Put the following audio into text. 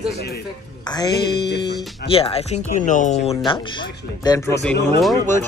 I think you know Nach, then probably Noor will.